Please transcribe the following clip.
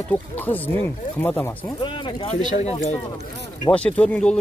9000 qimmat emasmi? Kelishadigan joyi bor. Boshiga 4000 dollar.